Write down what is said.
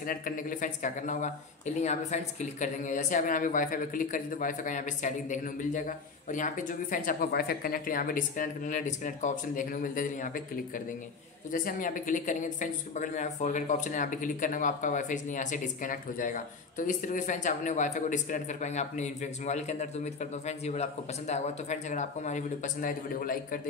Connect करने के लिए फ्रेंड्स क्या करना होगा, इसलिए यहाँ पे फ्रेंड्स क्लिक कर देंगे। जैसे आप यहाँ पे वाईफाई पे क्लिक कर देंगे तो वाईफाई का यहाँ पे सेटिंग देखने को मिल जाएगा। और यहाँ पे जो भी फ्रेंड्स आपका वाईफाई कनेक्ट है यहाँ पे डिस्कनेक्ट करने के लिए डिस्कनेक्ट का ऑप्शन देखने को मिलता है, यहाँ पे क्लिक कर देंगे। तो जैसे हम यहाँ पे क्लिक करेंगे तो फ्रेंड्स उसके बगल में यहाँ फॉरवर्ड का ऑप्शन है, यहाँ पे क्लिक करना होगा, आपका वाईफाई इसलिए यहाँ से डिस्कनेक्ट हो जाएगा। तो इस तरह से फ्रेंड्स आप अपने वाईफाई को डिस्कनेक्ट कर पाएंगे अपने इन्फिनिक्स मोबाइल के अंदर। तो उम्मीद करता हूँ फ्रेंड्स ये वीडियो आपको पसंद आया होगा। तो फ्रेंड्स अगर आपको हमारी वीडियो पसंद आए तो वीडियो को लाइक कर दें।